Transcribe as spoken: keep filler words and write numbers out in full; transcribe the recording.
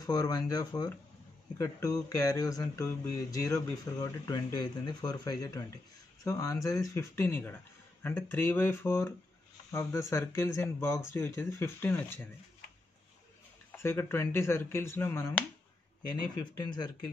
Four one జా four, ఇక్కడ two carry వస్తుంది, two B zero before కాబట్టి ట్వంటీ అవుతుంది. ఫోర్ ఫైవ్ జా twenty. So answer is fifteen ఇక్కడ. అంటే three by four of the circles in box D వచ్చేసి ఫిఫ్టీన్ వచ్చింది. సో ఇక్కడ ట్వంటీ సర్కిల్స్లో మనము any fifteen circles.